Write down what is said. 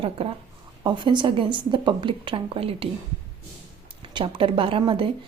11, offence against the public tranquillity. Chapter 12मध्ये.